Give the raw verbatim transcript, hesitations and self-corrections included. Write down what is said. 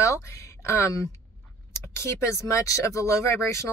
Um, keep as much of the low vibrational